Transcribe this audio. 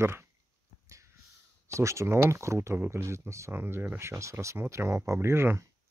Слушайте, ну он круто выглядит на самом деле. Сейчас рассмотрим его поближе.